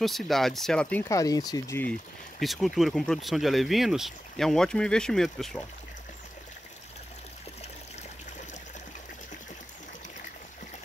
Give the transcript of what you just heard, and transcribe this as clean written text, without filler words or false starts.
Sua cidade, se ela tem carência de piscicultura com produção de alevinos, é um ótimo investimento, pessoal.